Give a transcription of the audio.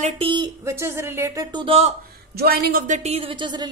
Which is related to the joining of the teeth, which is